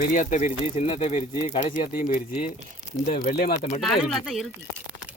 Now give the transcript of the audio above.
பெரிய அத்தை போயிருச்சு, சின்ன அத்தை போயிருச்சு, கடைசி அத்தையும் போயிருச்சு. இந்த வெள்ளை மாத்தை மட்டும் தான் இருக்கு. இருக்கு.